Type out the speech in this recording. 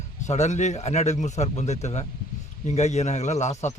Suddenly 12-13 ಸಾವಿರ ಬಂದೈತದ. ಹಿಂಗಾಗಿ ಏನಾಗಲ್ಲ, ಲಾಸ್ ಆತ.